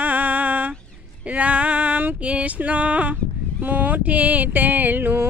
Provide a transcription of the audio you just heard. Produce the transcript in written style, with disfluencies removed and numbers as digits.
Ram Krishna মুঠিতে।